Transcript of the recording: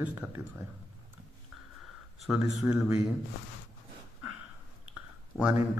Is 35. So this will be 1 into